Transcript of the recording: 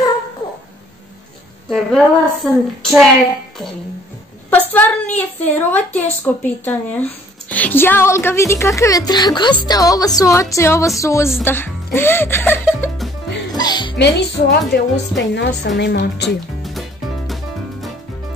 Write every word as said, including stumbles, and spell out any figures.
Kako? Debela sam četiri. Pa stvarno nije fair, ovo je teško pitanje. Ja, Olga, vidi kakav je trag ostao, ovo su oči, ovo su usta. Meni su ovde usta i nos, ali nema očiju.